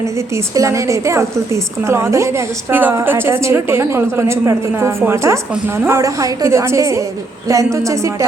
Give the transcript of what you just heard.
అనేది తీసుకున్నాను, టేప్ కొలతలు తీసుకున్నాను. అనేది ఇది ఒకటి వచ్చేసి నేను టేప్ కొలతలు అనేది పెడుతున్నాను, ఫోల్డ్ చేసుకుంటున్నాను. ఆవిడ హైట్ ఇది వచ్చేసి లెంత్ వచ్చేసి.